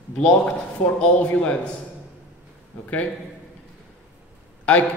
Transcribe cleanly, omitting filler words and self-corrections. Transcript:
Blocked for all VLANs. Okay?